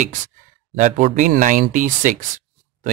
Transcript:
That would be 96। तो